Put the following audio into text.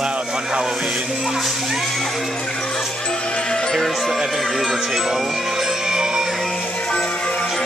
Out on Halloween. Here's the Evan Gruber table.